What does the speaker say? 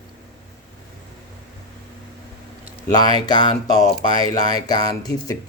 รายการต่อไปรายการที่